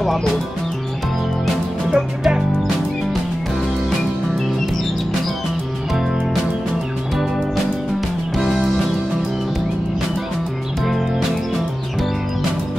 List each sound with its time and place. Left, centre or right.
0.0 s speech: centre
2.0 s speech: centre
8.4 s music: centre
10.9 s music: centre